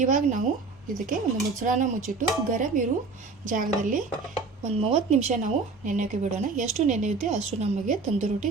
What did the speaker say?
ಇವಾಗ ನಾವು ಇದಕ್ಕೆ ಒಂದು ಮುಚ್ಚಳನ ಮುಚ್ಚಿಟ್ಟು ಗರಂ ಇರೋ ಜಾಗದಲ್ಲಿ ಒಂದು 30 ನಿಮಿಷ ನಾವು ನೆನೆಯೋಕೆ ಬಿಡೋಣ. ಎಷ್ಟು ನೆನೆಯುತ್ತೆ ಅಷ್ಟು ನಮಗೆ ತಂದೂರಿ ರೊಟ್ಟಿ.